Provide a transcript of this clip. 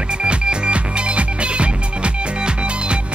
(no speech)